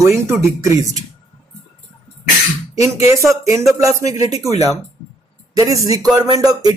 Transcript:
Going to decreased. In case of endoplasmic reticulum, there is requirement of